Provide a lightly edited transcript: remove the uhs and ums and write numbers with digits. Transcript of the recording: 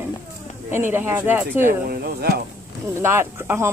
They need to have that too. One of those out. Not a home.